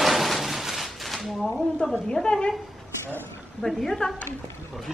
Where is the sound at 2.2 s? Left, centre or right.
Left.